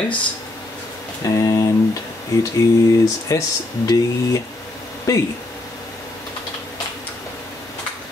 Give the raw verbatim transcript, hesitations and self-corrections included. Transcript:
And it is S D B.